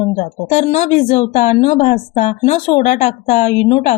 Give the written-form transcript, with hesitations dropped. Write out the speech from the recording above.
जातो. तर न भिजवता, न भाजता, न सोडा टाकता, इनो.